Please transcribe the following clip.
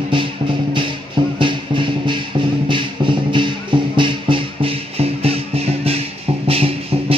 (no speech)